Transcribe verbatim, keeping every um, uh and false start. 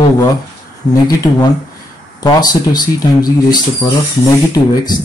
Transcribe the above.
Over negative one positive c times e raised to the power of negative x.